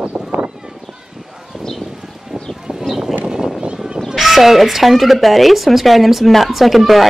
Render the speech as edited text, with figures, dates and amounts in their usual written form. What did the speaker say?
So it's time to do the birdies, so I'm just grabbing them some nuts so I can bribe.